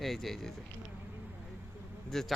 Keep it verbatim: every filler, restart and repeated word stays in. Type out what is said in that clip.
এই যে এই যে যে।